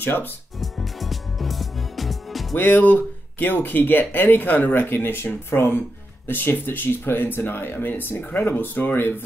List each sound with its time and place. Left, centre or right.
0.0 s speech: left
0.6 s music: centre
2.5 s speech: left